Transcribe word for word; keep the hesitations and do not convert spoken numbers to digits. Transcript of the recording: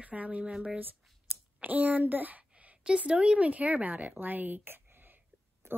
Family members, and just don't even care about it. Like,